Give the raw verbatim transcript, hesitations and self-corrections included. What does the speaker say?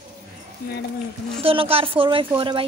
दोनों car four by four है भाई।